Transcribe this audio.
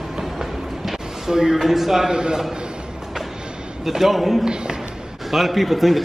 So you're inside of the dome. A lot of people think it's